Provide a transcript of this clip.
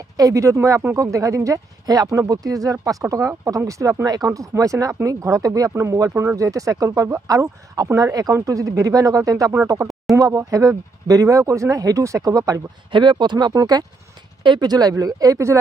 এই ভিডিঅ'ত মই আপোনালোকক দেখাই দিম যে সেই আপোনাৰ 32,500 টকা প্ৰথম কিস্তিটো আপোনাৰ একাউণ্টত সোমাইছে নে, আপুনি ঘৰতে বহি আপোনাৰ মোবাইল ফোনৰ জৰিয়তে চেক কৰিব পাৰিব। আৰু আপোনাৰ একাউণ্টটো যদি ভেৰিফাই নকৰে, তেন্তে আপোনাৰ টকাটো নোসোমাব। সেইবাবে ভেৰিফাইও কৰিছে নাই, সেইটো চেক কৰিব পাৰিব। সেইবাবে প্ৰথমে আপোনালোকে এই পেজলৈ আহিব লাগিব। এই পেজলৈ।